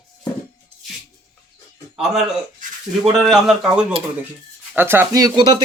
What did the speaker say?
আপনার রিপোর্টারের আপনার কাগজপত্র দেখি। আচ্ছা, আপনি কোথা থেকে?